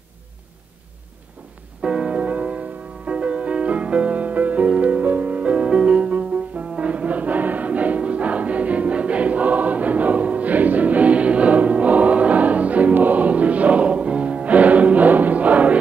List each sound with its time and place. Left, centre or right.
1.8 s music: right
6.8 s choir: right